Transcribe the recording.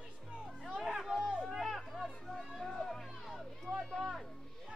Slide by.